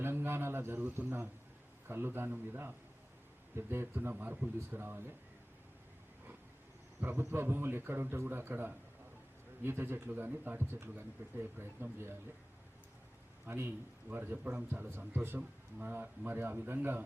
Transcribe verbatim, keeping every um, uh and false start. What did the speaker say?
తెలంగాణలో జరుగుతున్న కళ్ళు దాని మీద పెద్ద ఎత్తున మార్పులు తీసుకురావాలి. ప్రభుత్వ భూములు ఎక్కడుంటే కూడా అక్కడ ఈత చెట్లు కానీ తాటి చెట్లు కానీ పెట్టే ప్రయత్నం చేయాలి అని వారు చెప్పడం చాలా సంతోషం. మరి ఆ విధంగా.